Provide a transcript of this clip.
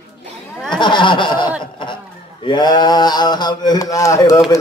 Ya, alhamdulillah.